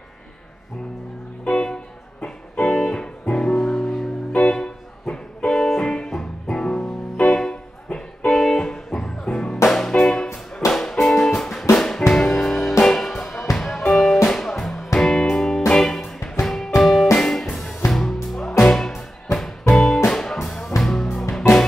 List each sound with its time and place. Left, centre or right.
1.4 s music: centre
16.0 s music: centre